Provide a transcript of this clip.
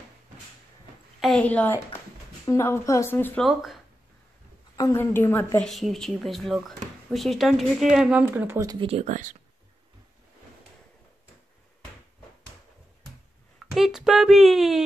A, like, another person's vlog. I'm going to do my best YouTuber's vlog, which is done today. I'm going to pause the video, guys. It's Bobby!